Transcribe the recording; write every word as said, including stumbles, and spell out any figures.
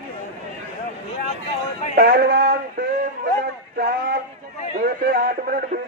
पहलवान दो मिनट चार दिए थे, आठ मिनट बीस।